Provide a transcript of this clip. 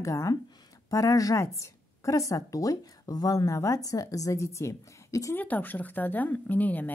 Поражать красотой, волноваться за детей. Üçüncü tapşırıqda da nə etməliyik?